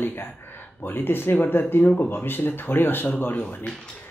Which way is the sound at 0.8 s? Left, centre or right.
Left.